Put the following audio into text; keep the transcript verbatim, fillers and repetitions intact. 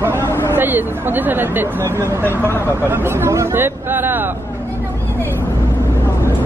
Ça y est, ça se prend déjà la tête. On a vu la montagne par là, on va pas aller. C'est pas là.